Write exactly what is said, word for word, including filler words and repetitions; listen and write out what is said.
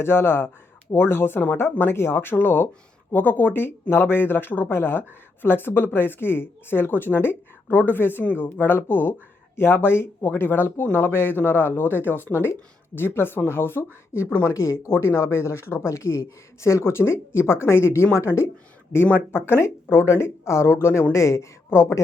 గజాల old house అనమాట. మనకి ఆక్షన్లో ఒక కోటి నలభై ఐదు లక్షల రూపాయల ఫ్లెక్సిబుల్ ప్రైస్కి సేల్కి వచ్చిందండి. రోడ్డు ఫేసింగ్ వెడల్పు యాభై ఒకటి వెడల్పు, నలభై ఐదున్నర లోతైతే వస్తుందండి. G plus one house ఇప్పుడు మనకి కోటి నలభై ఐదు లక్షల రూపాయలకి సేల్కి వచ్చింది. ఈ పక్కన ఇది డీమార్ట్ అండి. డీమార్ట్ పక్కనే రోడ్ అండి. ఆ రోడ్లోనే ఉండే ప్రాపర్టీ.